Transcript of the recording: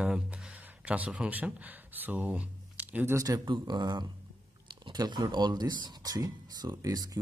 Transfer function. So you just have to calculate all these three. So S